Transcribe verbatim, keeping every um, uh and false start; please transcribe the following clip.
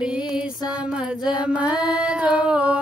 समझ में जो।